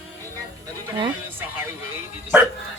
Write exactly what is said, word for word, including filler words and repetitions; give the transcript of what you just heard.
Ha? Nandito ko ngayon sa highway dito sa